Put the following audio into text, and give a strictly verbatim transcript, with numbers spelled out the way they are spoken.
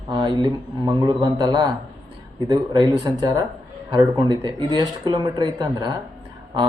ಇಲ್ಲಿ ಮಂಗಳೂರು ಬಂತಲ್ಲ, ಇದು ರೈಲು ಸಂಚಾರ ಹರಡ್ಕೊಂಡೈತೆ. ಇದು ಎಷ್ಟು ಕಿಲೋಮೀಟ್ರ್ ಐತಂದ್ರೆ.